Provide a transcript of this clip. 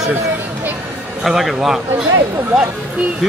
I like it a lot. What?